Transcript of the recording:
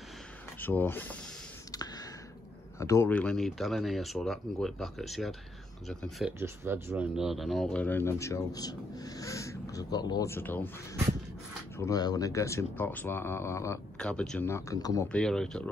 So I don't really need that in here, so that can go back at shed, because I can fit just veg round there and all the way around them shelves, because I've got loads of them. So now when it gets in pots like that cabbage and that can come up here out at